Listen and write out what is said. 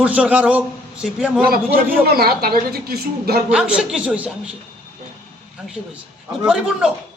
সরকার হোক, সিপিএম হোক, বিজেপি হোক। না, তারা কাছে কিছু উদ্ধার করে আংশিক কিছু হয়েছে, আংশিক হয়েছে, কিন্তু পরিপূর্ণ।